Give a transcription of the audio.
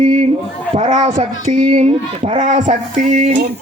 Parasakthi Parasakthi.